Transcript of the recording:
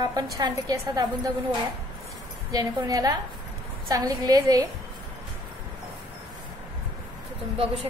आपण छानपैकी असा दाबून दाबून वळूया, जेणेकरून याला चांगली ग्लेज येईल. तुम्ही बघू शकता.